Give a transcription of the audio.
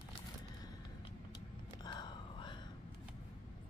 Oh.